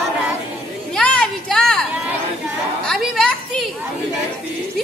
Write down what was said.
न्याय विचार, अभिव्यक्ति।